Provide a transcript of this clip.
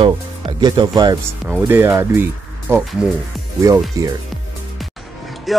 Yo, a Ghetto Vibes, and we deh yah a do it. Up move. We out here. Yo.